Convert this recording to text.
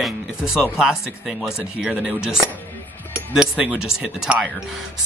If this little plastic thing wasn't here, then it would just, this thing would just hit the tire.